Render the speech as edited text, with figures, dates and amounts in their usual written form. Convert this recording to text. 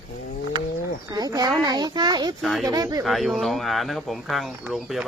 โอ้ ขายแถวไหนคะ FC ขายอยู่ จะได้ไปขายอยู่ อุดหนุน หนองหานนะครับผมข้างโรงพยาบาล